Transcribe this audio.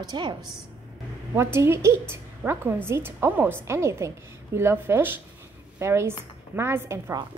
Tails. What do you eat? Raccoons eat almost anything. We love fish, berries, mice, and frogs.